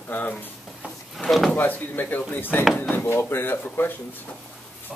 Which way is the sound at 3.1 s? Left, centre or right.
Left.